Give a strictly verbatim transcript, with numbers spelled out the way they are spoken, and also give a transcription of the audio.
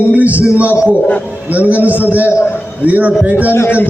English ಸಿನಿಮಾಕ್ಕೂ ನನಗನ್ನಿಸ್ತದೆ ಏನೋ Titanic ಅಂತ.